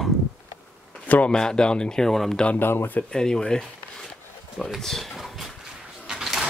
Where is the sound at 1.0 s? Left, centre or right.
Left.